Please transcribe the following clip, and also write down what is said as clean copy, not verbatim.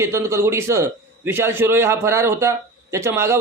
चेतन कलगुडीसह विशाल शिरोळे हा फरार होता. त्याच्या मागावर.